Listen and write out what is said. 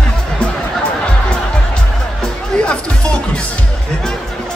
You have to focus.